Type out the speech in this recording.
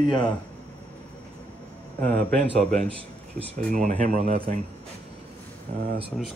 The bandsaw bench, just I didn't want to hammer on that thing. So I'm just